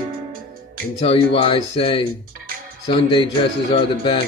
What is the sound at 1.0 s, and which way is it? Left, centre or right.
Speech, left.